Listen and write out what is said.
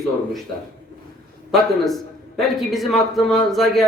Sormuşlar. Bakınız, belki bizim aklımıza